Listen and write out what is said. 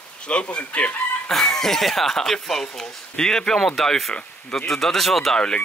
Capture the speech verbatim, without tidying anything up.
Ze lopen als een kip. Ja. Kipvogels. Hier heb je allemaal duiven. Dat, dat, dat is wel duidelijk.